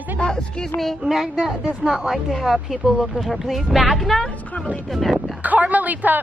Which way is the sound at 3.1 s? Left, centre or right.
Centre.